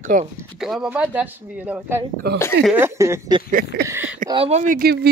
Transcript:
Come. My mama dash me and I carry come. My mommy give me.